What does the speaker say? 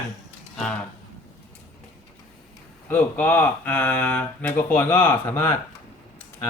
สรุปก็ ไมโครโฟนก็สามารถ